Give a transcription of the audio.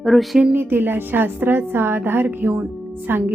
ऋषींनी तिला शास्त्राचा आधार घेऊन सांगितले.